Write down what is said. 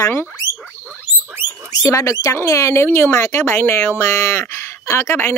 Trắng. Shiba đực trắng nha. Nếu như mà các bạn nào mà.